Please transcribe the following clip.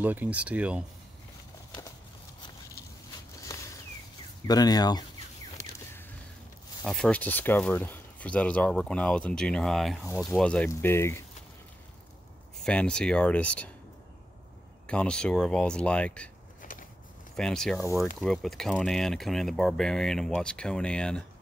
Looking steel. But anyhow, I first discovered Frazetta's artwork when I was in junior high. I was a big fantasy artist, connoisseur. I've always liked fantasy artwork. Grew up with Conan and Conan the Barbarian and watched Conan.